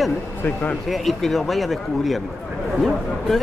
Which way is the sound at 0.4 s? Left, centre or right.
Left.